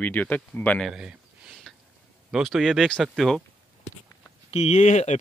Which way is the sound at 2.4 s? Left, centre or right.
Centre.